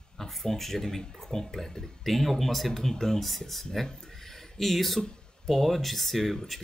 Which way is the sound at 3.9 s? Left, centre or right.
Centre.